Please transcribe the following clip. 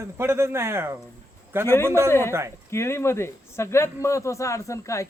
पडतच नाही का तर बुंदाच मोठा आहे. केळीमध्ये सगळ्यात महत्वाचा अडचण काय?